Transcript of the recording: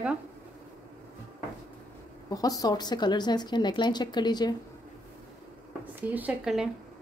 बहुत सॉफ्ट से कलर्स हैं इसके। नेकलाइन चेक कर लीजिए, स्लीव चेक कर लें।